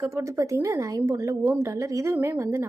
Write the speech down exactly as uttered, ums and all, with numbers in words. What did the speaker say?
அதுக்கப்புறம் வந்து பார்த்திங்கன்னா அது ஐம்பொன்னில் ஓம் டாலர். இதுவுமே வந்து.